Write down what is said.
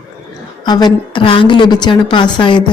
അവൻ റാങ്ക് ലഭിച്ചാണ് പാസ്സായത്.